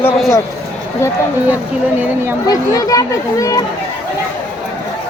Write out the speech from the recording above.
1 kilo नेले आणि Ambani 1 kilo.